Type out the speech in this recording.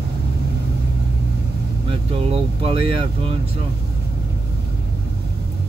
Jsme to loupali a tohle co.